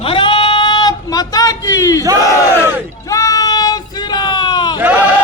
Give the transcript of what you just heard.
Bharat माता की जय! जय श्री राम।